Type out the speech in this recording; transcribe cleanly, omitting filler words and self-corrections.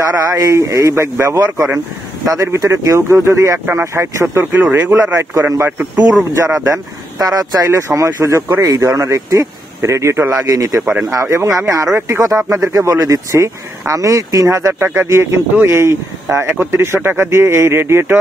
যারা এই বাইক ব্যবহার করেন তাদের ভিতরে কেউ কেউ যদি একটানা 60-70 kilo regular ride করেন বা একটু ট্যুর যারা দেন, তারা চাইলে সময় সুযোগ করে এই ধরনের একটি রেডিয়েটর লাগিয়ে নিতে পারেন। এবং আমি আরও একটি কথা আপনাদেরকে বলে দিচ্ছি, আমি 3000 টাকা দিয়ে কিন্তু এই 3100 টাকা দিয়ে এই রেডিয়েটর।